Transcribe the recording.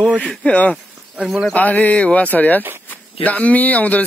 अनि मलाई अरे वाह सर यार, दामी आउँदो रहेछ।